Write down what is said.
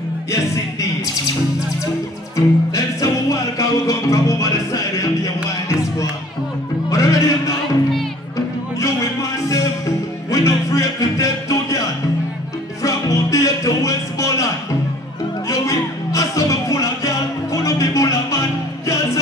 Yes, indeed. Them say we wild cause we come from over the side, we have be a wild squad. But already now, you we man them, we no afraid to take two girl. From Mobile to Westmoreland. You we, I saw me full of girl, couldn't be full of man. Girl.